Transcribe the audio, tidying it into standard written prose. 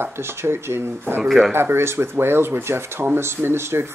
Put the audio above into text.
Baptist Church in Aberystwyth, Wales, where Jeff Thomas ministered.